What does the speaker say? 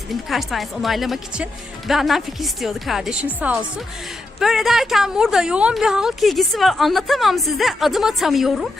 Birkaç tanesi onaylamak için benden fikir istiyordu kardeşim sağ olsun. Böyle derken burada yoğun bir halk ilgisi var. Anlatamam size. Adım atamıyorum.